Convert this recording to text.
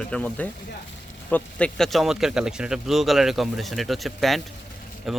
এটার মধ্যে প্রত্যেকটা চমৎকার কালেকশন। এটা ব্লু কালারের কম্বিনেশন, এটা হচ্ছে প্যান্ট এবং।